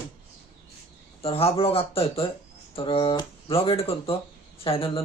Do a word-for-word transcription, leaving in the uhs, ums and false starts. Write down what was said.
तर हा ब्लॉग आत्ता येतोय, तर ब्लॉग एड करतो. चॅनलला.